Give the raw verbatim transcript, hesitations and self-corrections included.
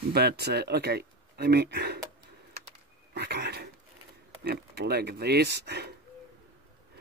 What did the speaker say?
But uh, okay, let me, I can't. Let me plug this.